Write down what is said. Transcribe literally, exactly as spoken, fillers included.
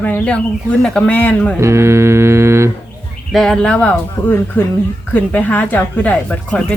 แม่นเรื่องของคุณน่ะก็แม่นมื้อ อืม แต่อันแล้วเว้าผู้อื่นขึ้นขึ้นไปหาเจ้าคือได้บัดข่อยเป็น